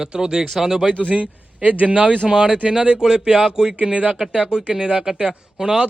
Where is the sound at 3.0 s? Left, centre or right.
Right.